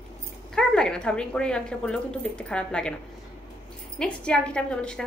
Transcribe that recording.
খারাপ লাগে না, থাম্ব রিং করে এই আংটিটা পরলেও কিন্তু দেখতে খারাপ লাগে না। নেক্সট যে আংটিটা আমি তোমাদের সাথে